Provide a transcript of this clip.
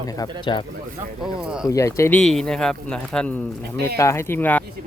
นะครับจาก ผู้ใหญ่ใจดีนะครับนะท่านเมตตาให้ทีมงาน